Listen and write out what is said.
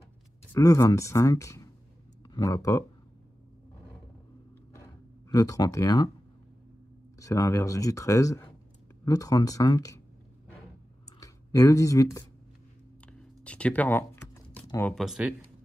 Le 25, on l'a pas. Le 31, c'est l'inverse du 13. Le 35 et le 18. Ticket perdant. On va passer.